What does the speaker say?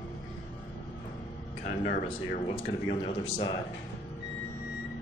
Kind of nervous here. What's going to be on the other side?